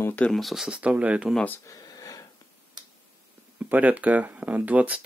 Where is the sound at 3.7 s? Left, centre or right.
Right.